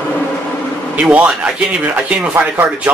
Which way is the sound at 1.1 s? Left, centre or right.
Right.